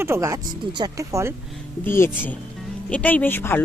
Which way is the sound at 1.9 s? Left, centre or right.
Centre.